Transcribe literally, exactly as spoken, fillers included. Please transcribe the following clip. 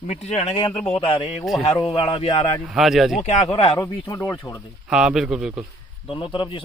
मिट्टी चढ़ाने के यंत्र बहुत आ रहे हैं, एक वो हैरो वाला भी आ रहा है जी। हाँ जी हाँ जी। वो क्या करो, हैरो बीच में डोल छोड़ दे। हाँ बिल्कुल बिल्कुल। दोनों तरफ। जिस।